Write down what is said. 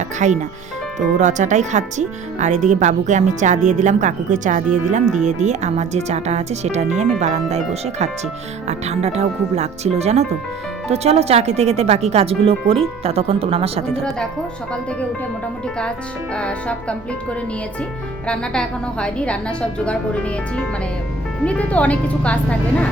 খাই না, তো রচাটাই খাচ্ছি। আর এদিকে বাবুকে আমি চা দিয়ে দিলাম, কাকুকে চা দিয়ে দিলাম, দিয়ে দিয়ে আমার যে চাটা আছে সেটা নিয়ে আমি বারান্দায় বসে খাচ্ছি। আর ঠান্ডাটাও খুব লাগছিল জানো তো। তো চলো চা খেতে খেতে বাকি কাজগুলো করি, ততক্ষণ তোমরা আমার সাথে থাকো। দেখো সকাল থেকে উঠে মোটামুটি কাজ সব কমপ্লিট করে নিয়েছি। রান্নাটা এখনও হয়নি, রান্না সব জোগাড় করে নিয়েছি। মানে এমনিতে তো অনেক কিছু কাজ থাকে না।